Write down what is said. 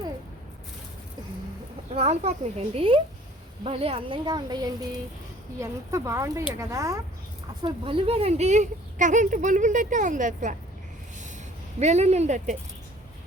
రాలిపోతున్నాయండి. భలే అందంగా ఉన్నాయండి. ఎంత బాగుంటాయో కదా అసలు. బలుబేనండి, కరెంటు బలుబు ఉండట్టే ఉంది అసలు, బెలూన్ ఉండట్టే.